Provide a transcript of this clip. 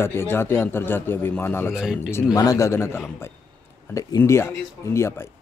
జాతీయ అంతర్జాతీయ విమానాలకు సంబంధించి మన గగనతలంపై అంటే ఇండియాపై.